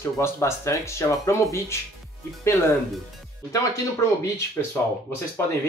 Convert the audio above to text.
Que eu gosto bastante, que se chama Promobit e Pelando. Então aqui no Promobit, pessoal, vocês podem ver